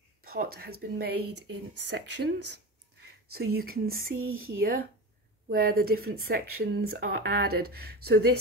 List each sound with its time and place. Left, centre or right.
0.2 s speech: right
1.1 s speech: right
1.5 s speech: right
4.2 s speech: right
4.6 s speech: right